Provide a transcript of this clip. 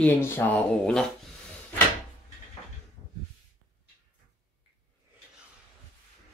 Pieni sauna.